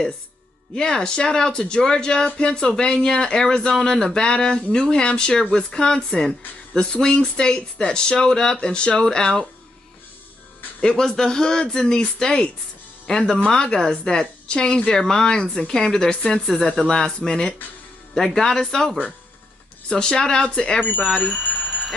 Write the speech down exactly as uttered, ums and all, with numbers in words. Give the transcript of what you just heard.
Yeah, shout out to Georgia, Pennsylvania, Arizona, Nevada, New Hampshire, Wisconsin, the swing states that showed up and showed out. It was the hoods in these states and the MAGAs that changed their minds and came to their senses at the last minute that got us over. So shout out to everybody.